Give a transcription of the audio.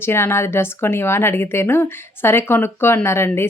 నాన్న అది డ్రెస్ కొనివా అని అడిగితేను సరే కొనుక్కో అన్నారండి.